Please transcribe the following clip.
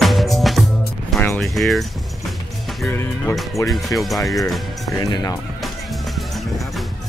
Finally here. Here at In-N-Out. What do you feel about your In-N-Out? I'm happy.